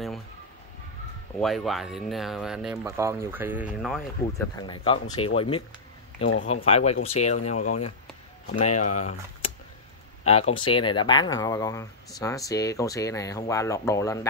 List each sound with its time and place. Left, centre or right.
1.4 s speech: centre
4.2 s speech: centre
7.5 s speech: left
10.2 s speech: centre